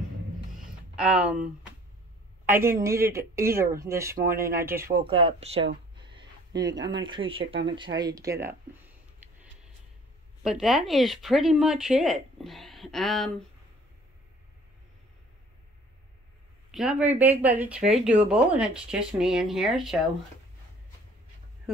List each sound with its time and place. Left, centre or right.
0.6 s music: centre
2.4 s speech: centre
7.7 s a sound: centre
10.4 s speech: centre
16.7 s speech: centre